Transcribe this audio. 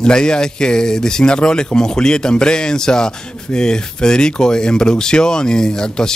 La idea es que designar roles como Julieta en prensa, Federico en producción y actuación.